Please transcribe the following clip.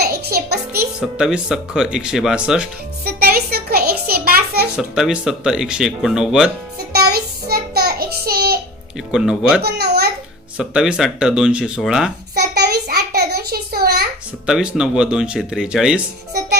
135. 27 सख्ख 162. 27 सख 162. 27 सत्त 189. 27 सत्त 100 89. 89. 27 आठ 216. 27 8 216. 27 नव्वद 243. 27.